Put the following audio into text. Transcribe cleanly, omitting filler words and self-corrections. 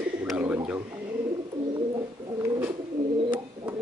Udah lonjong.